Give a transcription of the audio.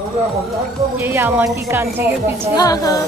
ये यामा की कांजी के पीछे। हाँ।